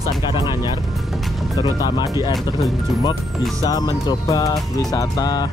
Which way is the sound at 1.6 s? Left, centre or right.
Centre.